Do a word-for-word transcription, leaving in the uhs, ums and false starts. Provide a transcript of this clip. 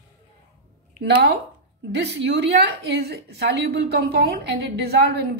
Now this urea is soluble compound and it dissolves in